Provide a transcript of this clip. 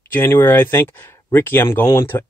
January, I think. Ricky, I'm going to